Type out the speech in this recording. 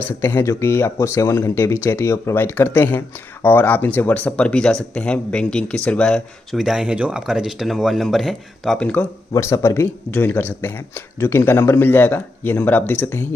सकते हैं, जो कि आपको 7 घंटे भी चैट ये प्रोवाइड करते हैं। और आप इनसे व्हाट्सएप पर भी जा सकते हैं। बैंकिंग की सुविधाएं हैं, जो आपका registered mobile number है तो आप इनको व्हाट्सएप पर भी ज्वाइन कर सकते हैं, जो कि इनका नंबर मिल जाएगा। ये नंबर आप देख सकते हैं।